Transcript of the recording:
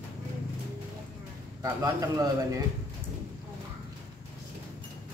อากาศร้อนจังเลยวันนี้